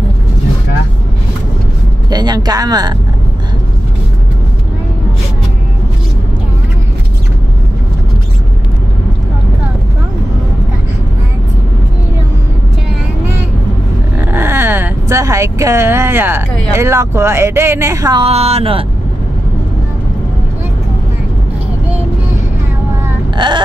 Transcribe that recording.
Để nhang cá mà. À,这还个呀，哎，老婆哎，đây này ho nữa.